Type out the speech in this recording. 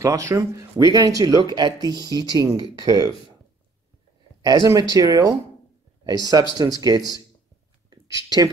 Classroom, we're going to look at the heating curve. As a material, a substance gets